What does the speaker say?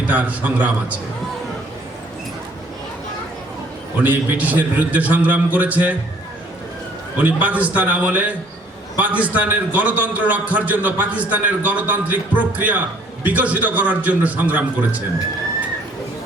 তার সংগ্রাম আছে। উনি ব্রিটিশের বিরুদ্ধে সংগ্রাম করেছে। উনি পাকিস্তান আমলে পাকিস্তানের গণতন্ত্র রক্ষার জন্য, পাকিস্তানের গণতান্ত্রিক প্রক্রিয়া বিকশিত করার জন্য সংগ্রাম করেছেন।